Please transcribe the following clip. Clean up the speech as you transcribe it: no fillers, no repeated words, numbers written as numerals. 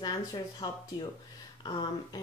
Answers helped you.